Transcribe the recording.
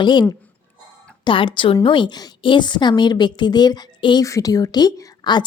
বলেন, তার জন্যই এস নামের ব্যক্তিদের এই ভিডিওটি আজ।